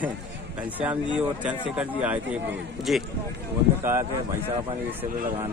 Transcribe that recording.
घनश्याम जी और चंद्रशेखर जी आए थे एक रोज जी। उन्होंने कहा कि भाई साहब अपन ये शिविर लगाना।